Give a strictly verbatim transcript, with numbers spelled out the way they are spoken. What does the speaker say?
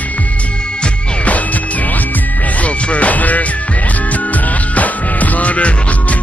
What's up, Fat Pat? Money.